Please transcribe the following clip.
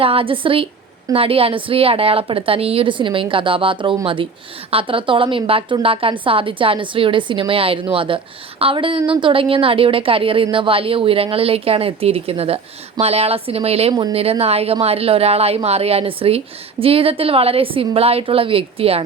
രാജശ്രീ നടി അനുശ്രീയെ അടയാളപ്പെടുത്താൻ ഈയൊരു സിനിമയും കഥാപാത്രവും മതി. അത്രത്തോളം ഇമ്പാക്റ്റ് ഉണ്ടാക്കാൻ സാധിച്ച അനുശ്രീയുടെ സിനിമയായിരുന്നു അത്. അവിടെ നിന്നും തുടങ്ങിയ നടിയുടെ കരിയർ ഇന്ന് വലിയ ഉയരങ്ങളിലേക്കാണ് എത്തിയിരിക്കുന്നത്. മലയാള സിനിമയിലെ മുൻനിര നായികമാരിൽ ഒരാളായി മാറിയ അനുശ്രീ ജീവിതത്തിൽ വളരെ സിമ്പിളായിട്ടുള്ള വ്യക്തിയാണ്.